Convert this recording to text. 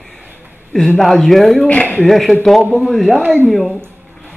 Z nadzieją, że się tobą zajmią.